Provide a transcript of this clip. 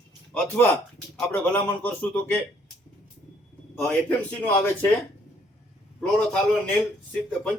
અથવા આપણે ભલામણ કરશું તો કે એફએમસી નું આવે છે ક્લોરોથાલોનિલ.